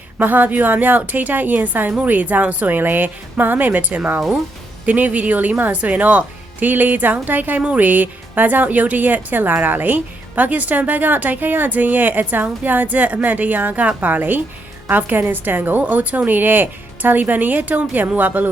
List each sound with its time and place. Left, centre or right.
0.2 s speech: right